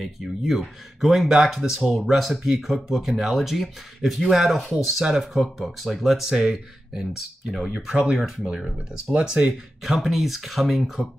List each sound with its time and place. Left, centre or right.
0.0 s speech: centre
8.5 s speech: centre
9.1 s speech: centre